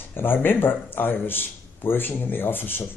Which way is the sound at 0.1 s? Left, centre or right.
Left.